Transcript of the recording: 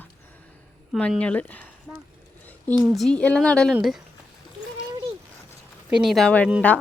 മഞ്ഞൾ, ഇഞ്ചി എല്ലാം നടലുണ്ട്. പിന്നെ ഇതാ വെണ്ട.